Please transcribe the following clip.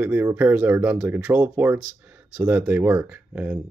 The repairs that were done to controller ports so that they work. And